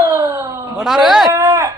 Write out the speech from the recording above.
बड़ा रे।